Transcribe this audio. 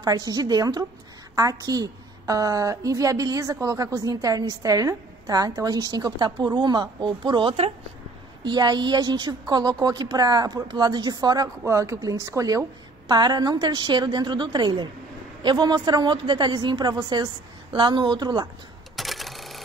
Parte de dentro. Aqui inviabiliza colocar cozinha interna e externa, tá? Então a gente tem que optar por uma ou por outra. E aí a gente colocou aqui pro lado de fora, que o cliente escolheu, para não ter cheiro dentro do trailer. Eu vou mostrar um outro detalhezinho para vocês lá no outro lado.